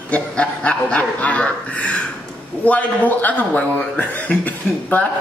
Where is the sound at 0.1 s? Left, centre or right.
Centre.